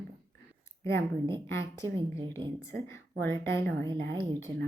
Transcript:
ഗ്രാമ്പുവിൻ്റെ active ingredients volatile ഓയിലായ eugenol.